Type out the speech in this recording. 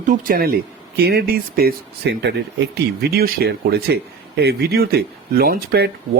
YouTube চ্যানেলে Kennedy space সেন্টারের একটি ভিডিও শেয়ার করেছে। এই ভিডিওতে লঞ্চ প্যাড।